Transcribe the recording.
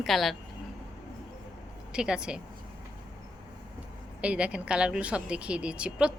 Colour, ঠিক আছে। এই দেখেন কালারগুলো সব দেখিয়ে দিচ্ছি।